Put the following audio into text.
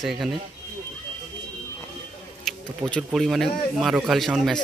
এখানে তো প্রচুর পরিমাণে মা রক্ষাকালী সাউন্ড।